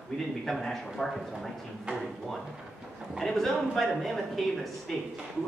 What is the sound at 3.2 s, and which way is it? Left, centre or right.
Speech, centre.